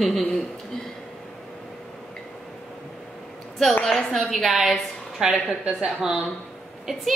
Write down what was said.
So let us know if you guys try to cook this at home. It seems